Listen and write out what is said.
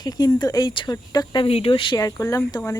কিন্তু এই ছোট্ট একটা ভিডিও শেয়ার করলাম তোমাদের।